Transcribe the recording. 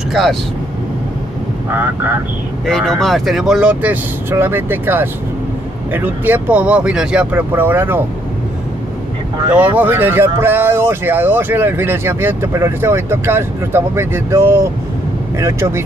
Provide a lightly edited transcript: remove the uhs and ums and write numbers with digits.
Cash. Ah, cash. No más, tenemos lotes solamente cash. En un tiempo vamos a financiar, pero por ahora no. Lo vamos a financiar por ahí a 12 el financiamiento, pero en este momento cash lo estamos vendiendo en 8.000.